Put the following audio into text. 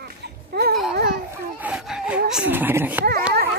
Lagi.